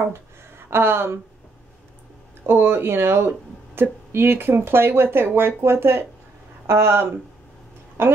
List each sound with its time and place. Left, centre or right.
0.1 s speech: right
2.4 s speech: right